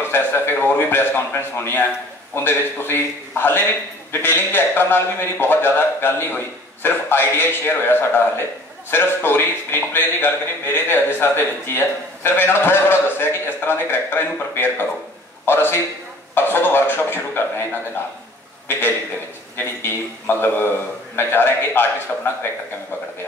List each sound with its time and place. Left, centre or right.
0.0 s a man's voice: left
18.7 s a man's voice: left